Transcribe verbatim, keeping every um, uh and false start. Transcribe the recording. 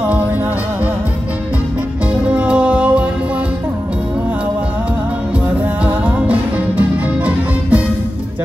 เวลา รอวันวันตา วางว่ารัก